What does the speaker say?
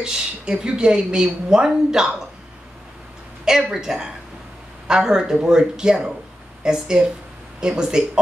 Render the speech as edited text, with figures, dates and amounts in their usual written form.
If you gave me $1 every time I heard the word ghetto as if it was the